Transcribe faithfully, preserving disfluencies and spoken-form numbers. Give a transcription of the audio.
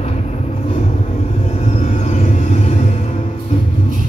(no speech)